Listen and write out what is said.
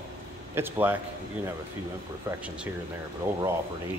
It's black. You're gonna have a few imperfections here and there, but overall for an